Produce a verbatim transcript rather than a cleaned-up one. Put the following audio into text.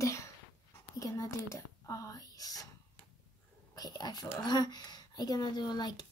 We're gonna do the eyes. Okay, I thought I'm gonna do like.